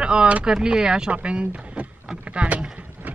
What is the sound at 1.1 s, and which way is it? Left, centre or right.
Speech, right.